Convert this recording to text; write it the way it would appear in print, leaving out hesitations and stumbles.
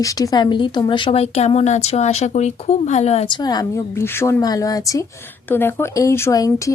মিষ্টি ফ্যামিলি, তোমরা সবাই কেমন আছো? আশা করি খুব ভালো আছো, আর আমিও ভীষণ ভালো আছি। তো দেখো, এই ড্রয়িংটি